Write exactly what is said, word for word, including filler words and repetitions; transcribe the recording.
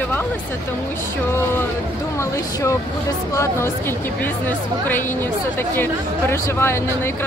Хвилювалися, тому що думали, що буде складно, оскільки бізнес в Україні все-таки переживає не найкращі.